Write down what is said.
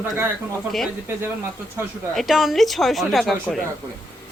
টাকা এখন অফার প্রাইসে পেয়ে যাবেন মাত্র 600 টাকা। এটা অনলি 600 টাকা করে।